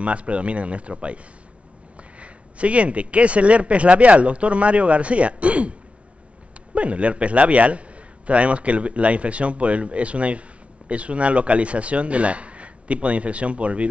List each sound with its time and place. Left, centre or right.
0.0 s speech: right